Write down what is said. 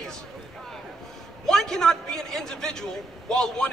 One cannot be an individual while one